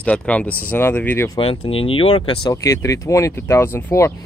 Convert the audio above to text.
Com. This is another video for Anthony, New York, SLK 320 2004.